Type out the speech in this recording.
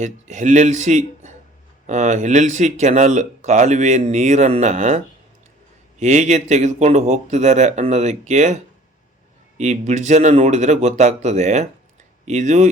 LLC canal ಕಾಲುವೆ ನೀರನ್ನು ಹೇಗೆ ತೆಗೆದುಕೊಂಡು ಹೋಗ್ತಿದ್ದಾರೆ ಅನ್ನೋದಕ್ಕೆ ಈ ಬ್ರಿಡ್ಜನ್ನು ನೋಡಿದರೆ ಗೊತ್ತಾಗ್ತದೆ. ಇದು.